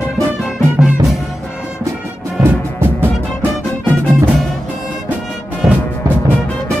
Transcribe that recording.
(no speech)